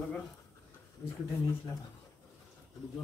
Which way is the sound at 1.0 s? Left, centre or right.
Left.